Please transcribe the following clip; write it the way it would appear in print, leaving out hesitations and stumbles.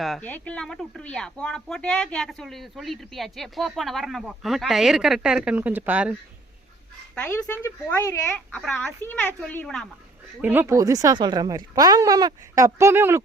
கேட்கலாம் மட்டும் விட்டுருவியா? போன போட்டே கேட்க சொல்லிட்டு இருப்பியாச்சு. போ, போன வரணும் போ. மாமா, டயர் கரெக்டாக இருக்கான்னு கொஞ்சம் பாரு. தயவு செஞ்சு போயிரு, அப்புறம் அசிங்கமா சொல்லிடுவேனாமா. என்ன புதுசாக சொல்கிற மாதிரி. வாங்க மாமா, எப்போவுமே உங்களுக்கு.